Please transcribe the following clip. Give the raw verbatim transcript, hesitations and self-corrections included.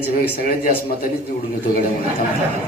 सगळ्यात जास्त मतानेच निवडून येतो गड्या म्हणून. थांब.